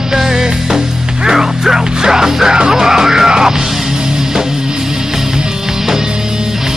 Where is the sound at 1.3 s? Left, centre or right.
Centre.